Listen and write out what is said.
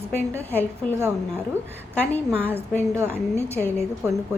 Husband హెల్ప్ఫుల్గా ఉన్నారు, కానీ మా హస్బెండ్ అన్నీ చేయలేదు. కొన్ని కొన్ని.